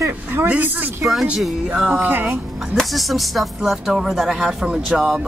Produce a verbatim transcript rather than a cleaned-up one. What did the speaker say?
How are these This is bungee. Uh, Okay. This is some stuff left over that I had from a job.